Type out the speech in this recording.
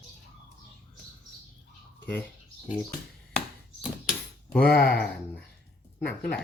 โอเค ทีนี้ ว้า น้ำคือหลาย